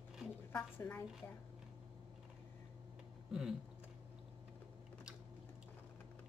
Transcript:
Vi fastnar inte.